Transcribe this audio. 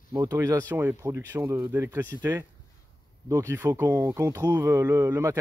Motorisation et production d'électricité. Donc il faut qu'on trouve le matériel.